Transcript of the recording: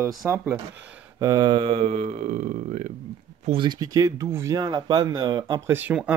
simple pour vous expliquer d'où vient la panne impression